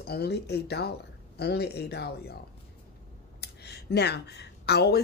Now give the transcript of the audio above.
Only $1. Only $1, y'all. Now, I always